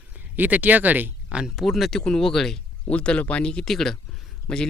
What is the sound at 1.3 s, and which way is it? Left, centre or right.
Speech, centre.